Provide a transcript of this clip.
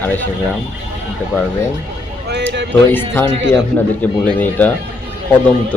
250 গ্রাম নিতে পারবেন। তো স্থানটি আপনাদেরকে বলে দিই, এটা কদমতলী।